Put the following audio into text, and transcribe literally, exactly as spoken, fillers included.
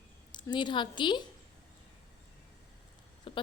ನೀರು ಹಾಕಿ ಸ್ವಲ್ಪ.